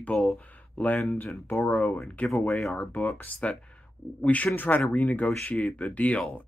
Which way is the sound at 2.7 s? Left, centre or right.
Left.